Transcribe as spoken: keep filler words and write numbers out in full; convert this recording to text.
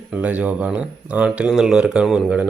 ഉള്ള ജോബാണ്. നാട്ടിൽ നിന്നുള്ളവർക്കാണ് മുൻഗണന.